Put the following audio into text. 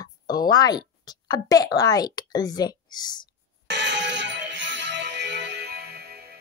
Like, a bit like this.